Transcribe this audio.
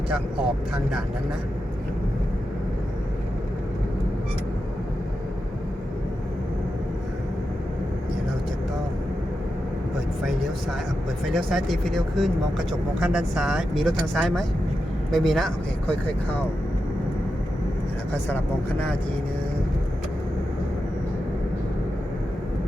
จะออกทางด่านนั้นนะ เดี๋ยวเราจะต้อง เปิดไฟเลี้ยวซ้ายเปิดไฟเลี้ยวซ้ายตีไฟเลี้ยวขึ้น มองกระจกมองข้างด้านซ้าย มีรถทางซ้ายไหม ไม่มีนะ โอเค ค่อยๆเข้า แล้วก็สลับมองข้างหน้าทีนึง